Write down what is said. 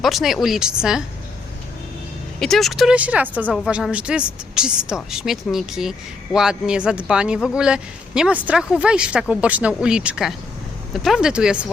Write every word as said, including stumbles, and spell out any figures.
Bocznej uliczce. I to już któryś raz to zauważam, że tu jest czysto, śmietniki, ładnie, zadbanie, w ogóle nie ma strachu wejść w taką boczną uliczkę. Naprawdę tu jest.